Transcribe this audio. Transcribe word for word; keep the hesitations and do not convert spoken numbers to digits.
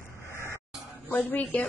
What did we get?